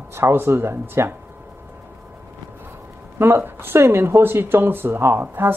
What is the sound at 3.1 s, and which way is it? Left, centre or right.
Speech, right.